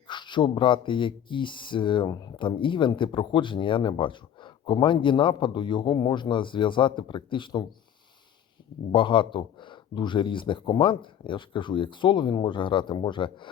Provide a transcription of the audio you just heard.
Якщо брати якісь там івенти, проходження, я не бачу. В команді нападу його можна зв'язати практично багато дуже різних команд. Я ж кажу, як соло він може грати, може.